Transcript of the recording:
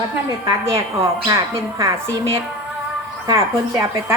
ท่านได้ตัดแยกออกค่ะ เป็นผ้า4 เมตร ค่ะเพิ่นจะเอาไปตัด